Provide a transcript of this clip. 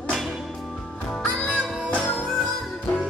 Our love will run deep.